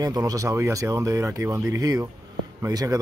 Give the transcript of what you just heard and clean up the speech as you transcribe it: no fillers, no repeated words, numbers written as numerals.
No se sabía hacia dónde era que iban dirigidos. Me dicen que